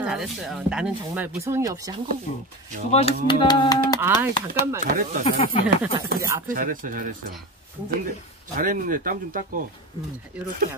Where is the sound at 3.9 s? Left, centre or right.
Centre.